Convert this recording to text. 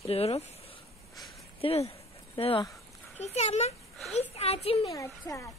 Diyorum. Değil mi? Meva. Hiç ama hiç acımıyor çok.